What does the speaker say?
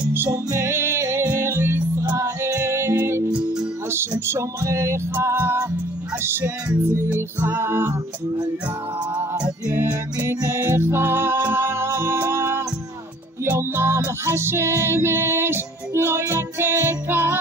שומר ישראל. השם שומרך, השם צילך, על יד ימינך. יומם השמש לא יככה.